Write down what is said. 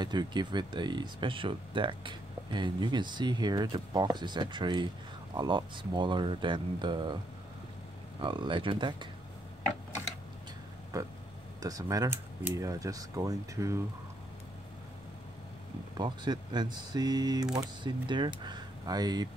To give it a special deck, and you can see here the box is actually a lot smaller than the Legenddeck, but doesn't matter. We are just going to box it and see what's in there. I